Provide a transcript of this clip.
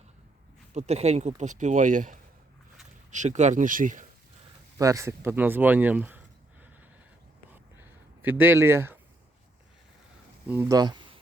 Потихеньку поспіває шикарніший персик під названням Фіделія. Да.